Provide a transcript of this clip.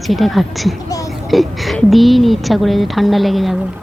চেটে খাচ্ছে, দিইনি ইচ্ছা করে যে ঠান্ডা লেগে যাবে।